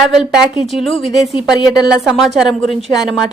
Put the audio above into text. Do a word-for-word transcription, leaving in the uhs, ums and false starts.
Travel ప్యాకేజీలు, విదేశీ పర్యటనల సమాచారం గురించి ఆయన.